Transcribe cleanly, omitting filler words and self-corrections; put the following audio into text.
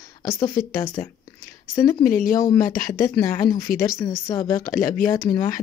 الصف التاسع. سنكمل اليوم ما تحدثنا عنه في درسنا السابق، الأبيات من 1.